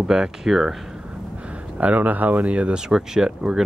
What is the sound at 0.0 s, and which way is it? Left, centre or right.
Speech, centre.